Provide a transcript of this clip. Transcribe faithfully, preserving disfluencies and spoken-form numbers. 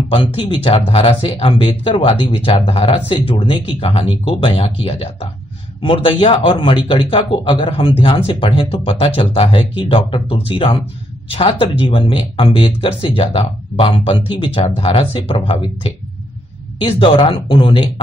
वामपंथी विचारधारा से अंबेडकरवादी विचारधारा से जुड़ने की कहानी को बयां किया जाता। मुर्दैया और मणिकर्णिका को अगर हम ध्यान से पढ़ें तो पता चलता है कि डॉक्टर तुलसीराम छात्र जीवन में अंबेडकर से ज्यादा वामपंथी विचारधारा से प्रभावित थे। इस दौरान उन्होंने।